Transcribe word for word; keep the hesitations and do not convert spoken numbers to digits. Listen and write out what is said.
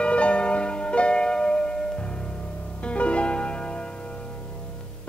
(no speech)